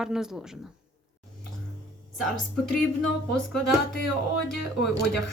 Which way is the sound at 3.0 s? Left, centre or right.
Centre.